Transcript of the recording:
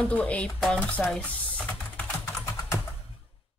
To a palm size.